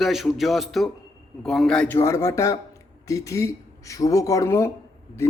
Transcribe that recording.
সূর্য অস্ত, গঙ্গায় জোয়ার ভাটা, তিথি, শুভকর্ম।